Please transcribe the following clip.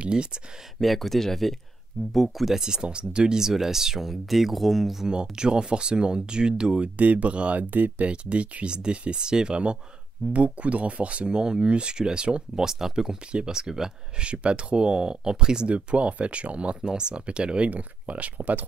Lift, mais à côté j'avais beaucoup d'assistance, de l'isolation, des gros mouvements, du renforcement du dos, des bras, des pecs, des cuisses, des fessiers, vraiment beaucoup de renforcement, musculation. Bon, c'était un peu compliqué parce que je suis pas trop en prise de poids, en fait, je suis en maintenance un peu calorique, donc voilà, je prends pas trop.